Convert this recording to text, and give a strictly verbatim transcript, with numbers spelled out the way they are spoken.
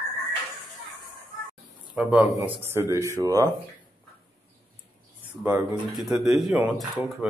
A bagunça que você deixou, ó. Essa bagunça aqui tá desde ontem. Como que vai?